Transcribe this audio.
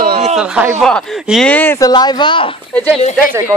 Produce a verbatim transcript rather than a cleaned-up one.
Saliva. Yeah, saliva. Hey, Jen, that's a.